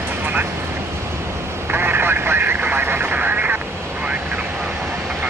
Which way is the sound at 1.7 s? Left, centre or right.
Right.